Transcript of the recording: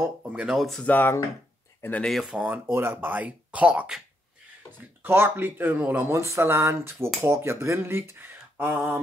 Um genau zu sagen, in der Nähe von oder bei Cork. Cork liegt in oder Münsterland, wo Cork ja drin liegt.